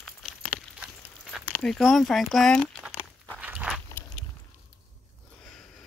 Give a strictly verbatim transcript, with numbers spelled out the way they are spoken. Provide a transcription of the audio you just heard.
Where you going, Franklin?